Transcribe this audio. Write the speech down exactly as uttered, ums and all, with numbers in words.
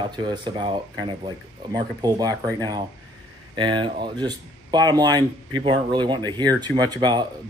Out to us about kind of like a market pullback right now. And just bottom line, people aren't really wanting to hear too much about